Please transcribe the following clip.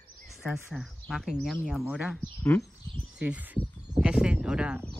Ist das machen Yam Yam, oder? Hm? Süß. Essen oder?